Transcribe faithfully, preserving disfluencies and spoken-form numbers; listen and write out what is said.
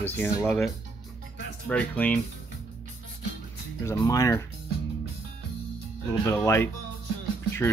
This unit, love it. Very clean. There's a minor little bit of light protruding.